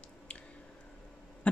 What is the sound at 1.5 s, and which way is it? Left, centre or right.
Insect, left.